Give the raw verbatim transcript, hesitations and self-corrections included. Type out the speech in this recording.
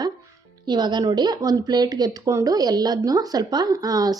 ಇವಾಗ ನೋಡಿ, ಒಂದು ಪ್ಲೇಟ್ಗೆ ಎತ್ಕೊಂಡು ಎಲ್ಲದನ್ನೂ ಸ್ವಲ್ಪ.